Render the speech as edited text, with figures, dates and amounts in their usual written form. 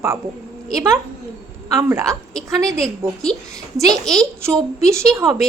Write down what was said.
পাবো। এবার আমরা এখানে দেখব কি যে এই 24ই হবে।